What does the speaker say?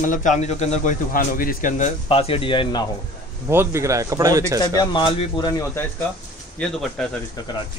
मतलब चांदनी चौक के अंदर कोई दुकान होगी जिसके अंदर पास ये डिजाइन ना हो। बहुत बिक रहा है, कपड़ा भी अच्छा है इसका। माल भी पूरा नहीं होता है इसका। ये दुपट्टा है सर इसका कराची।